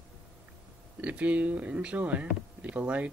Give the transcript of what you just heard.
If you enjoy, leave a like.